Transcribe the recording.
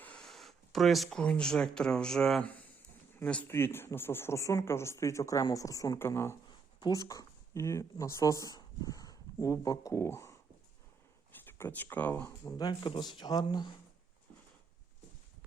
Вприску інжектора вже не стоїть насос форсунка, вже стоїть окремо форсунка на пуск і насос у баку. Ось така цікава моделька, досить гарна.